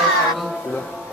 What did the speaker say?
Sudah.